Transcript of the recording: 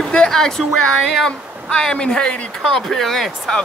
If they ask you where I am, I am in Haiti, Camp-Perrin, South.